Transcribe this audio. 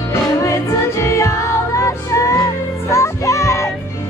因为自己要的是自己。